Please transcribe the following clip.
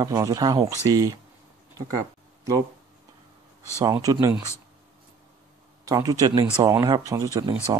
2.56 c เท่ากับลบ 2.1 2.712 นะครับ 2.712